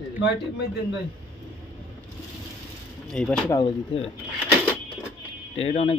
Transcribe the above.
ভাই টিপ মেরে দেন ভাই। এই পাশে কাগজ দিতে হবে। ট্রেটা অনেক।